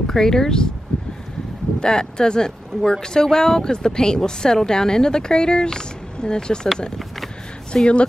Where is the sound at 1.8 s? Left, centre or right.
Left.